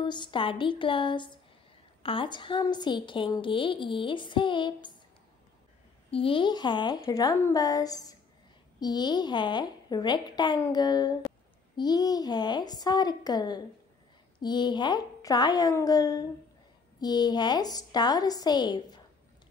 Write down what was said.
Study class. आज हम सीखेंगे ये शेप्स। ये है रम्बस, ये है रेक्टेंगल, ये है सर्कल, ये है ट्रायंगल, ये है स्टार शेप।